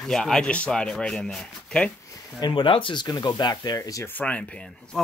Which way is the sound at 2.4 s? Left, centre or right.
Left.